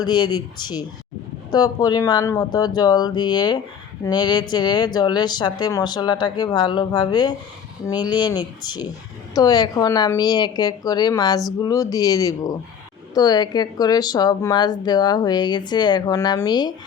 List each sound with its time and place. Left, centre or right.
0.0 s speech: centre